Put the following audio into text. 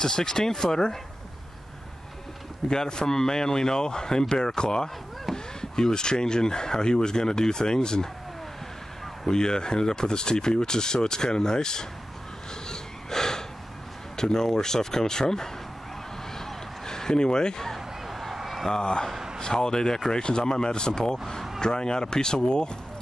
It's a 16-footer. We got it from a man we know named Bearclaw. He was changing how he was going to do things, and we ended up with this teepee, which is so it's kind of nice to know where stuff comes from. Anyway, holiday decorations on my medicine pole, drying out a piece of wool.